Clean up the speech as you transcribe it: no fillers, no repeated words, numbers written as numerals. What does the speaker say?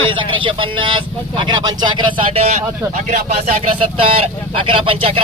1150, 11 5, 11 60, 11 5, 11 70, 11 5, 11.